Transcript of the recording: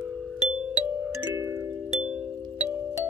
(no speech)